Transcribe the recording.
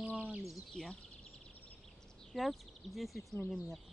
Маленькие. 5-10 миллиметров.